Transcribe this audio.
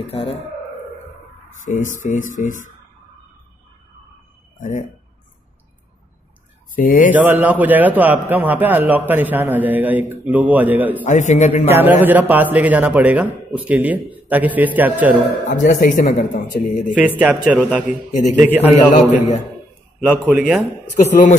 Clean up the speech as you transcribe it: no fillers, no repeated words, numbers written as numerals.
दिखा रहा है face face face, अरे फेस। जब अनलॉक हो जाएगा तो आपका वहाँ पे अनलॉक का निशान आ जाएगा, एक लोगो आ जाएगा। अभी फिंगरप्रिंट कैमरा को जरा पास लेके जाना पड़ेगा उसके लिए, ताकि फेस कैप्चर हो। आप जरा सही से मैं करता हूँ, चलिए ये देखिए फेस कैप्चर हो, ताकि ये देखिए अनलॉक हो गया, लॉक खुल गया। इसको स्लो।